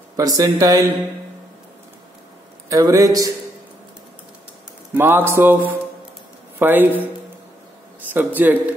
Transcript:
Percentile average marks of 5 subject.